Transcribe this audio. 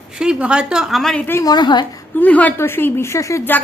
সেই হয়তো আমার এটাই মনে হয়, তুমি হয়তো সেই বিশ্বাসের জায়গা।